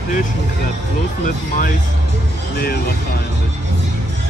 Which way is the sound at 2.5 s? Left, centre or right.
Left.